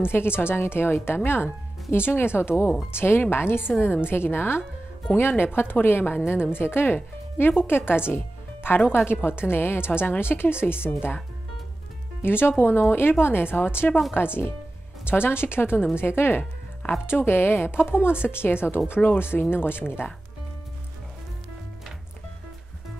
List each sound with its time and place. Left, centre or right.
0.0 s speech: left
12.2 s speech: left